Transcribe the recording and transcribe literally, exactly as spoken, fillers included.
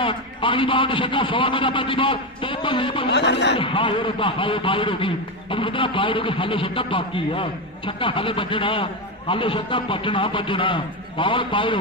اگلی بال تے چھکا سو روپے دا، پیندی بال تے بلے بلے بلے، ہائے ربا ہائے، وائیڈ ہو گئی۔ ابھی مترا وائیڈ ہو گئی۔ ہالے چھکا باقی آ، چھکا ہالے وجنا، ہالے چھکا وجنا وجنا۔ بال وائیڈ۔